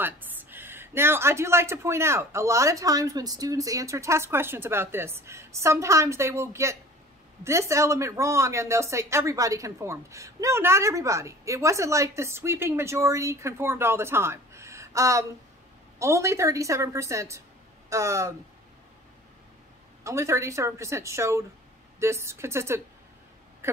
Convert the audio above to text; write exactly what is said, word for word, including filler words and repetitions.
Once. Now, I do like to point out, a lot of times when students answer test questions about this, sometimes they will get this element wrong and they'll say everybody conformed. No, not everybody. It wasn't like the sweeping majority conformed all the time. Um, only thirty-seven percent, um, only thirty-seven percent showed this consistent